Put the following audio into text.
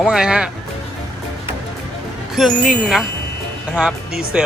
ว่าไงฮะ เครื่องนิ่งนะครับดีเซล